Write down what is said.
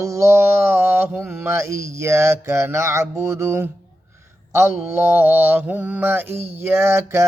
আল্লাহুম্মা ইয়াকা না'বুদু, আল্লাহুম্মা ইয়াকা।